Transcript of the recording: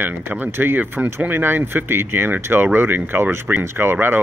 And coming to you from 2950 Janitell Road in Colorado Springs, Colorado.